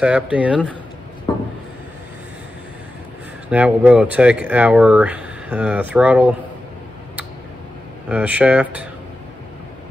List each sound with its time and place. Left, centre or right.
0.0 s speech: centre
1.3 s a sound: centre
3.4 s speech: centre
8.1 s speech: centre